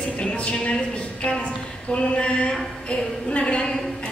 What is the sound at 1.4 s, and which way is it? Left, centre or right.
A woman's voice, left.